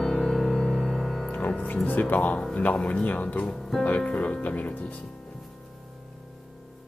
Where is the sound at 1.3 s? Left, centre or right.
Left.